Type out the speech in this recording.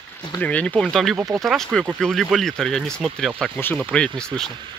Блин, я не помню, там либо полторашку я купил, либо литр, я не смотрел. Так, машина проедет, не слышно.